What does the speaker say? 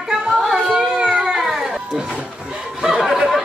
Come over here!